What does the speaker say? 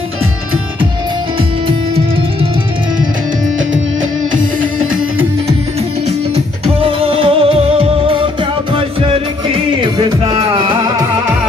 क्या बशर की फिजा।